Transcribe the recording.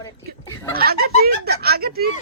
আগে ট্রিট।